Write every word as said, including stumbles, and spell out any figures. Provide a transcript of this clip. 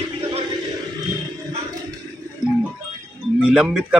निलंबित.